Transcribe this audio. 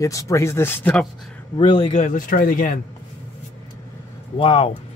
It sprays this stuff really good. Let's try it again. Wow.